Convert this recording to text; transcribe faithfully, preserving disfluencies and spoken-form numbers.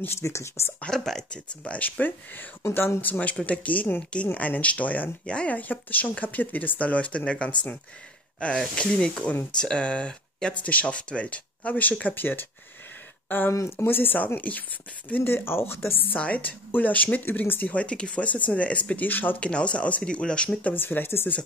Nicht wirklich was arbeite zum Beispiel und dann zum Beispiel dagegen, gegen einen steuern. Ja, ja, ich habe das schon kapiert, wie das da läuft in der ganzen äh, Klinik- und äh, Ärzteschaft-Welt. Habe ich schon kapiert. Ähm, muss ich sagen, ich finde auch, dass seit Ulla Schmidt, übrigens die heutige Vorsitzende der S P D, schaut genauso aus wie die Ulla Schmidt, aber vielleicht ist das eine